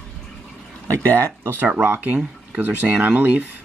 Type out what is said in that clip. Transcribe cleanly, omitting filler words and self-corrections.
Like that, they'll start rocking because they're saying I'm a leaf.